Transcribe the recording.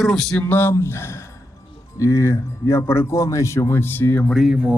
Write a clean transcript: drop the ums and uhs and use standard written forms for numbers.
Миру всім нам. І я переконаний, що ми всі мріємо.